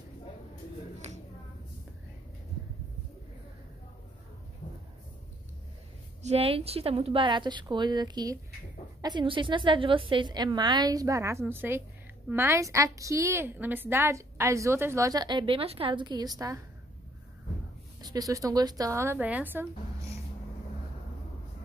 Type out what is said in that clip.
Gente, tá muito barato as coisas aqui. Assim, não sei se na cidade de vocês é mais barato, não sei. Mas aqui na minha cidade, as outras lojas é bem mais caro do que isso, tá? As pessoas estão gostando, a beça.